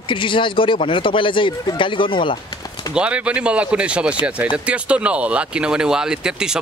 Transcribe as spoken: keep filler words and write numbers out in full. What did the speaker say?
Criticise गर्यो भनेर तपाईँलाई चाहिँ गाली गर्नु होला। गरे पनि मलाई कुनै समस्या छैन, त्यस्तो नहोला, किनभने उहाँले त्यति।